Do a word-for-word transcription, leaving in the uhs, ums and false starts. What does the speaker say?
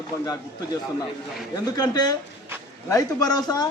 సందర్భంగా గుర్తు చేస్తున్నాం. ఎందుకంటే రైతు భరోసా.